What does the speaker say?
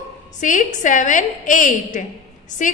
6 7 8 6.